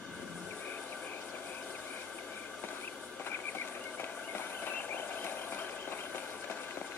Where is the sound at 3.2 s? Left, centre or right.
Left.